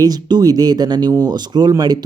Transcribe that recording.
Page 2 ಇದೆ, ಇದನ್ನು ನೀವು ಸ್ಕ್ರೋಲ್ ಮಾಡಿ.